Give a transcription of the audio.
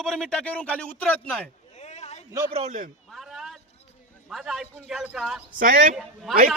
मी टाक्यावरून खाली उतरत नाही. No problem. Maharaj, माझं ऐकून घ्याल का? साहेब.